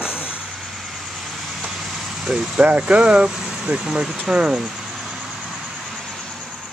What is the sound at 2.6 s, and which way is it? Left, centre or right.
Speech, right.